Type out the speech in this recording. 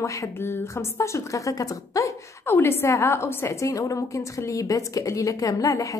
واحد 15 دقيقة كتغطيه، اولا ساعة او ساعتين، اولا ممكن تخليه يبات ليلة كاملة على حسب.